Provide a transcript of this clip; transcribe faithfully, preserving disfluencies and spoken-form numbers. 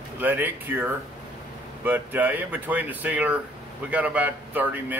Let it cure. But uh, in between the sealer, we got about thirty minutes.